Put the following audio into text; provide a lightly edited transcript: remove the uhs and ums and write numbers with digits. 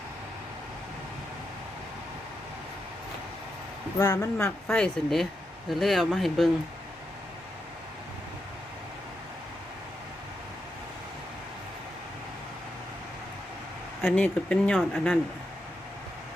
ว่ามันมักไฟซั่นเด้ ก็เลยเอามาให้เบิ่ง อันนี้ก็เป็นยอดอันนั้น